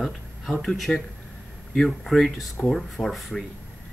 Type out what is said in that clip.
How to check your credit score for free.